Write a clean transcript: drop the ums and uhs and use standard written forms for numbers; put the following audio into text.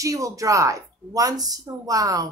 She will drive. Once in a while,